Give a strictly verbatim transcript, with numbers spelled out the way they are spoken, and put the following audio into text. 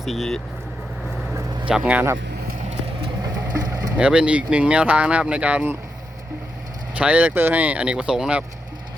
สี จับงานครับ นี่ก็เป็นอีกหนึ่งแนวทางนะครับในการ ใช้แทรกเตอร์ให้อเนกประสงค์นะครับ